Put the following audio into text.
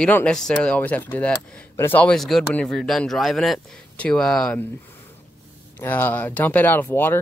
You don't necessarily always have to do that, but it's always good whenever you're done driving it to dump it out of water.